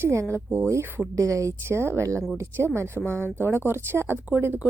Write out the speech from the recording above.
ഞങ്ങൾ പോയി ഫുഡ് കഴിച്ച് വെള്ളം കുടിച്ച് മനസ്സമാധാനത്തോടെ കുറച്ച് അത് കൂടി ഇത് കൂടി.